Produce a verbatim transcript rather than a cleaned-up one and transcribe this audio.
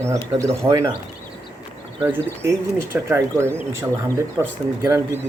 আপনাদের হয় না, আপনারা যদি এই জিনিসটা ট্রাই করেন ইনশাল্লাহ hundred percent guarantee.